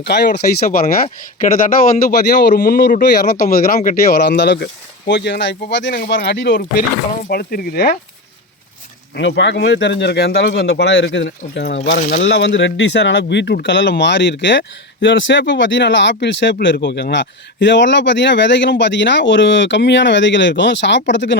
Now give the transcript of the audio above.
காயோட சைஸை பாருங்கள், கிட்டத்தட்ட வந்து பார்த்தீங்கன்னா ஒரு 300 to 250 gram கிட்டே வரும் அந்த அளவுக்கு. ஓகேங்கண்ணா. இப்போ பார்த்தீங்கன்னா இங்கே பாருங்கள், அடியில் ஒரு பெரிய பழமும் பழுத்து இருக்குது. இங்கே பார்க்கும்போது தெரிஞ்சிருக்கும் எந்த அளவுக்கு அந்த பழம் இருக்குதுன்னு. ஓகேங்களா? பாருங்கள், நல்லா வந்து ரெட்டிஸாக நல்லா பீட்ரூட் கலரில் மாறி இருக்குது. இதோட ஷேப்பு பார்த்தீங்கன்னா நல்லா ஆப்பிள் ஷேப்பில் இருக்குது. ஓகேங்களா? இதை உள்ள பார்த்தீங்கன்னா விதைகளும் பார்த்தீங்கன்னா ஒரு கம்மியான விதைகள் இருக்கும். சாப்பிட்றதுக்கு.